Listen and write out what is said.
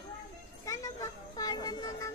Kano ba para no.